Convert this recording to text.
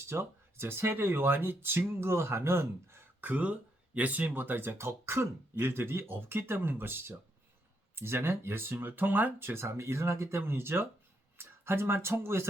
이제 세례 요한이 증거하는 그 예수님보다 이제 더 큰 일들이 없기 때문인 것이죠. 이제는 예수님을 통한 죄사함이 일어나기 때문이죠. 하지만 천국에서